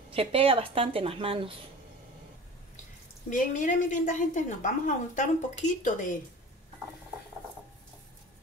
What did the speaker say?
Se pega bastante en las manos. Bien, miren, mi linda gente, nos vamos a untar un poquito de